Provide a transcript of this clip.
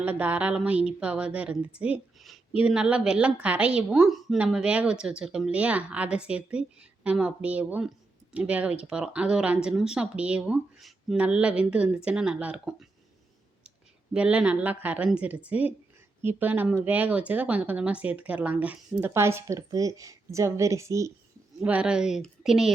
நல்லா தாராளமாக இனிப்பாக தான் இருந்துச்சு. இது நல்லா வெல்லம் கரையவும் நம்ம வேக வச்சு வச்சுருக்கோம் இல்லையா, அதை சேர்த்து நம்ம அப்படியேவும் வேக வைக்க போகிறோம். அது ஒரு 5 நிமிஷம் அப்படியேவும் நல்லா வெந்து வந்துச்சுன்னா நல்லாயிருக்கும். வெல்லம் நல்லா கரைஞ்சிருச்சு. இப்போ நம்ம வேக வச்சதை கொஞ்சம் கொஞ்சமாக சேர்த்துக்கரலாங்க. இந்த பாசிப்பருப்பு, ஜவ்வரிசி, வர திணை.